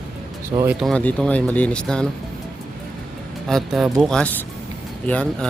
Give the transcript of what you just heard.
So ito nga dito nga ay malinis na, ano. At bukas, yan,